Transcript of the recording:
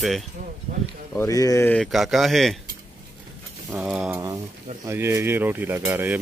और ये काका है, ये रोटी लगा रहे हैं।